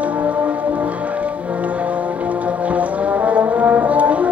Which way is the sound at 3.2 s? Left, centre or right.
Right.